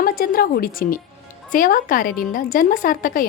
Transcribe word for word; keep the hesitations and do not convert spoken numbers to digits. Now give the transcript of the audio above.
ರಾಮಚಂದ್ರ ಹುಡಿಚಿನ್ನಿ ಸೇವಾ ಕಾರ್ಯದಿಂದ ಜನ್ಮ ಸಾರ್ಥಕ.